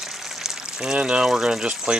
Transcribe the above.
And now we're going to just plate